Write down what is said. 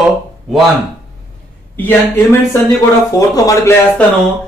1. ఈ ఎలిమెంట్స్ అన్ని కూడా 4 తో మల్టిప్లై చేస్తాను.